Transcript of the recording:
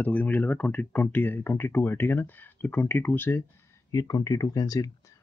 हो गई, मुझे लगा 20 है, 22 है, ठीक है ना। तो 22 से ये 22 कैंसिल।